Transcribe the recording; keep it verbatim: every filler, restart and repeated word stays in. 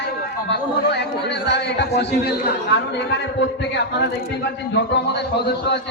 বা কোনো একজনের দ্বারা এটা পসিবল না, কারণ এখানে প্রত্যেকে আপনারা দেখতেই পাচ্ছেন যত আমাদের সদস্য আছে।